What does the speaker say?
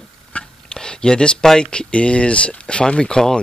Yeah, this bike is, if I'm recalling,